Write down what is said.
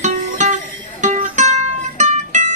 (no speech)